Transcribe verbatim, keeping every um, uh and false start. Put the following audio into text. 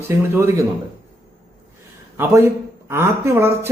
സംശയങ്ങൾ ചോദിക്കുന്നുണ്ട്. അപ്പോൾ ഈ ആത്മീയ വളർച്ച.